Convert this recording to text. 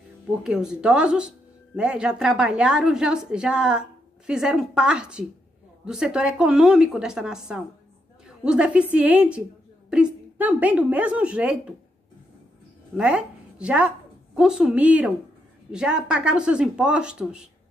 Porque os idosos, né, já trabalharam, já fizeram parte do setor econômico desta nação. Os deficientes também do mesmo jeito, né? Já consumiram, já pagaram seus impostos.